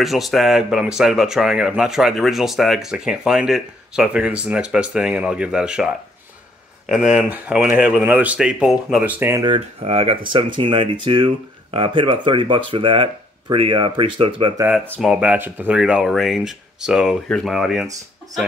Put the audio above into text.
Original Stagg, but I'm excited about trying it. I've not tried the original Stagg because I can't find it, so I figured this is the next best thing and I'll give that a shot. And then I went ahead with another staple, another standard. I got the 1792. Paid about 30 bucks for that. Pretty stoked about that. Small batch at the $30 range. So here's my audience.